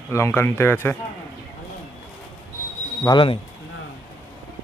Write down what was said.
লঙ্কা নিতে গেছে, ভালো নেই।